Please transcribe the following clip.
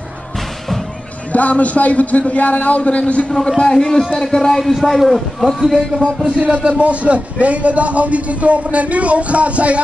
Dames 25 jaar en ouder en er zitten ook een paar hele sterke rijders bij hoor. Wat te denken van Priscilla ten Bossche. De hele dag al niet getroffen en nu ook gaat zij.